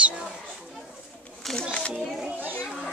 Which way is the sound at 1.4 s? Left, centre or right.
Centre.